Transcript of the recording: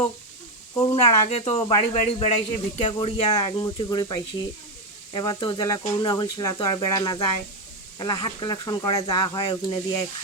করোনার আগে তো বাড়ি বাড়ি বেড়াইছে, ভিক্ষা করিয়া এক মুঠি করে পাইছে। এবার তো জেলা করোনা হল সেলা তো আর বেড়া না যায়, এলা হাট কালেকশন করা যা হয় ওখানে দিয়ে।